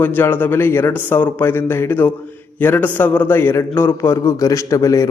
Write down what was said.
ಗೊಂಜಾಳದ ಬೆಲೆ 2000 ರೂಪಾಯಿದಿಂದ ಹಿಡಿದು 2200 ರೂಪಾಯಿವರೆಗೂ ಗರಿಷ್ಠ ಬೆಲೆ.